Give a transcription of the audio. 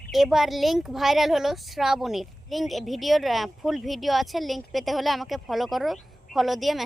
এবার link viral হলো শ্রাবণীর। Link ভিডিওর ফুল ভিডিও আছে, লিঙ্ক পেতে হলে আমাকে ফলো করো, ফলো দিয়ে।